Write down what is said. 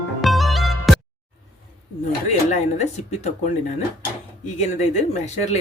ನೋಡ್ರಿ, ಎಲ್ಲ ಏನದ ಸಿಪ್ಪಿ ತಕ್ಕೊಂಡು ನಾನು. ಈಗೇನದ ಇದು ಮ್ಯಾಶರ್ಲೆ.